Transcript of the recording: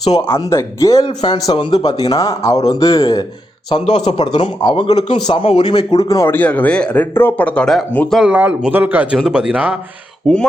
So அந்த girl ஃபேன்ஸை வந்து பார்த்தீங்கன்னா அவர் வந்து சந்தோஷப்படுத்தணும், அவங்களுக்கும் சம உரிமை கொடுக்கணும் அப்படிங்காகவே ரெட்ரோ படத்தோட முதல் நாள் முதல் காட்சி வந்து பார்த்தீங்கன்னா உமன்.